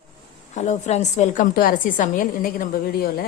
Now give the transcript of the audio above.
Hello friends, welcome to Arasi Samayal. இன்றைக்கி நம்ம வீடியோவில்